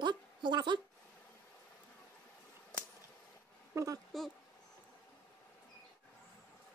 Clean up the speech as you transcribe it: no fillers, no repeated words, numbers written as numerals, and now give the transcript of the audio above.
हे जावा से।